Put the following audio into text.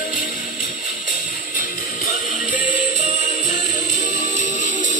(no speech)